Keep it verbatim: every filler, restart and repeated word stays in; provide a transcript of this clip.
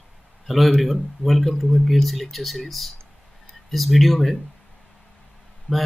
Hello everyone, welcome to my P L C lecture series. इस video में मैं।